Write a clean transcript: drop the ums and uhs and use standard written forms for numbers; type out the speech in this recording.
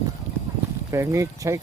แปลงนี้ใช้